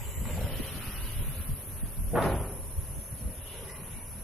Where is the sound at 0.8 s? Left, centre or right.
Centre.